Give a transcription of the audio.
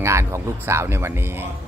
งานของลูกสาวในวันนี้